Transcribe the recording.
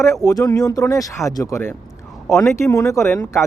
ওজন নিয়ন্ত্রণে সাহায্য করে। অনেকেই মনে করেন।